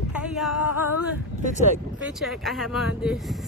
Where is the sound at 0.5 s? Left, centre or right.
Left.